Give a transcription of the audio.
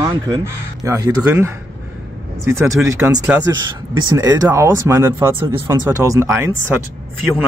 Fahren können. Ja, hier drin sieht es natürlich ganz klassisch ein bisschen älter aus. Mein Fahrzeug ist von 2001, hat 400.